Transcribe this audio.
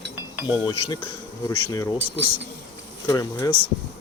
Молочник, ручний розпис, крем ГЕС.